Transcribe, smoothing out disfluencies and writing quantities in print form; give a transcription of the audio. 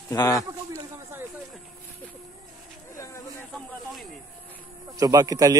Nah, coba kita lihat.